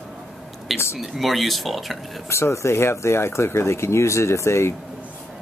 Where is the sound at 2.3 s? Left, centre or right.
Left.